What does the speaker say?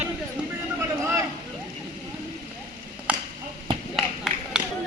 কমে যেতে পারে ভাই।